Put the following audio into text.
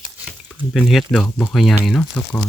เพิ่นเป็นเห็ดดอกบ่ค่อยใหญ่เนาะซะก่อน